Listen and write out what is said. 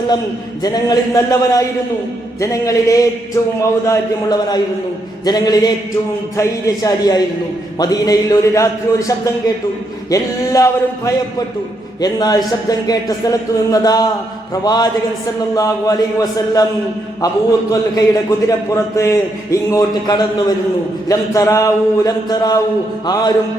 ജനങ്ങളിൽ നല്ലവനായിരുന്നു, ജനങ്ങളിൽ ഏറ്റവും ഔദാര്യമുള്ളവനായിരുന്നു, ജനങ്ങളിൽ ഏറ്റവും ധൈര്യശാലിയായിരുന്നു. മദീനയിൽ ഒരു രാത്രി ഒരു ശബ്ദം കേട്ടു, എല്ലാവരും ഭയപ്പെട്ടു. എന്നാൽ ശബ്ദം കേട്ട സ്ഥലത്തു നിന്നതാ പ്രവാചകൻ സല്ലല്ലാഹു അലൈഹി വസല്ലം അബൂ ത്വൽഹയുടെ കുതിരപ്പുറത്ത് ഇങ്ങോട്ട് കടന്നു വരുന്നു. ലം തറാവു ലം തറാവു, ആരും